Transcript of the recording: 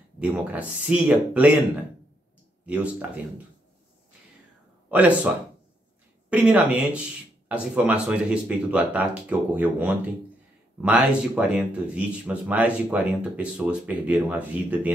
Democracia plena. Deus está vendo. Olha só. Primeiramente, as informações a respeito do ataque que ocorreu ontem. Mais de 40 vítimas, mais de 40 pessoas perderam a vida dentro.